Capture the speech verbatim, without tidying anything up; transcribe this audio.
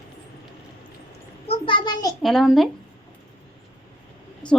ఎలా ఉంది?